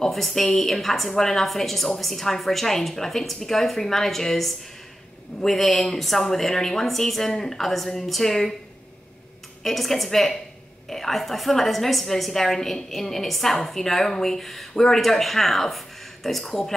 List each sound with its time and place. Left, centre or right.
0.1 s a woman's voice: centre
9.6 s a woman's voice: centre